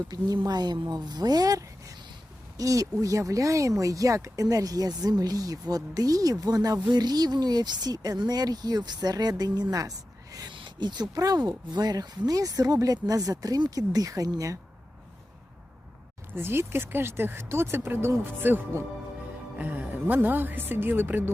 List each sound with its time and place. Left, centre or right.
0.1 s speech: right
6.8 s speech: right
10.3 s speech: right
16.3 s a woman's voice: right